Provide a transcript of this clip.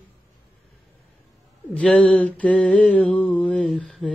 जलते हुए।